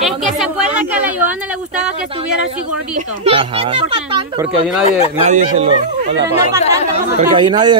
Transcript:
Es que se acuerda que a la Johanna le gustaba que estuviera así gordito. Ajá. Porque allí nadie se lo... Hola, papá. Porque ahí nadie